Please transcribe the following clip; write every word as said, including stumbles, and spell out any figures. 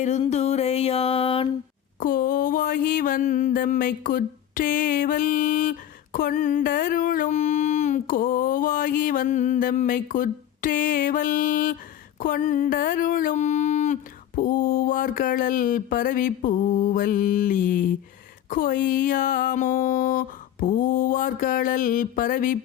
பெருந்துறையான். கோவாகி வந்தம்மை குற்றேவல் கொண்டருளும் கோவாகி வந்தம்மை குற்றேவல் கொண்டருளும் பூவார்கழல் பரவி பூவல்லி கொய்யாமோ பூவார்கழல் பரவி.